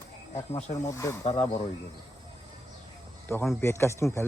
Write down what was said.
এক মাসের মধ্যে বরাবর হয়ে যাবে। তখন বেড কাস্টিং।